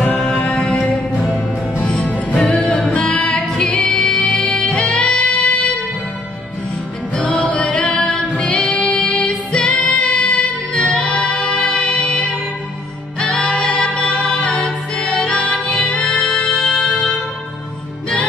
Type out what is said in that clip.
But who am I kidding? I know what I'm missing. I have my heart set on you.